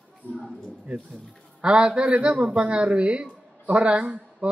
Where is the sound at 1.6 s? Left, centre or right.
Centre.